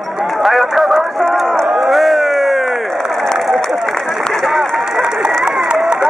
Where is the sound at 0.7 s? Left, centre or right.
Centre.